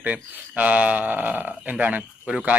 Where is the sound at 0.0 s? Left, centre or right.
Right.